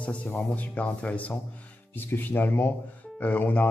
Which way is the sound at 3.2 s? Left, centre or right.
Left.